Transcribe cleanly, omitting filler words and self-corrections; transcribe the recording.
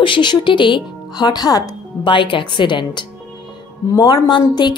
শিশুটিরই হঠাৎ bike accident, মর্মান্তিক।